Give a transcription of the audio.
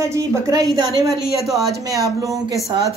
जी बकरा ईद आने वाली है, तो आज मैं आप लोगों के साथ।